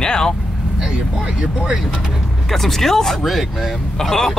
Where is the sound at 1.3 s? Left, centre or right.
Centre.